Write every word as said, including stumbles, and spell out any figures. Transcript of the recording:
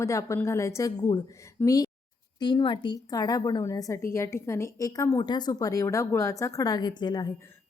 मध्ये आपण घालायचं आहे गूळ. मी तीन वाटी काढा बनवण्यासाठी या ठिकाणी एका मोठ्या सुपारी एवढा गुळाचा खडा घेतलेला आहे.